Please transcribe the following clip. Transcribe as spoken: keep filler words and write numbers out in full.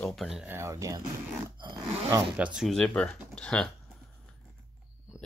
Open it out again. Uh, oh, we got two zipper.